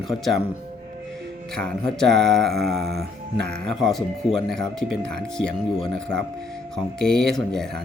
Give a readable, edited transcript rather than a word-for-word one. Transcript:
เขาจะ หนาพอสมควรนะครับ ที่เป็นฐานเขียงอยู่นะครับ ของเก๊ส่วนใหญ่ฐาน